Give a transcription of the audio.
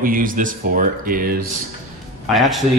We use this for is I actually